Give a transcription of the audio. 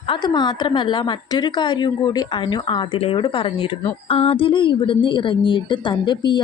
അത് മാത്രമല്ല, മറ്റൊരു കാര്യവും കൂടി അനു ആദിലയോട് പറഞ്ഞിരുന്നു. ആദില ഇവിടുന്ന് ഇറങ്ങിയിട്ട് തന്റെ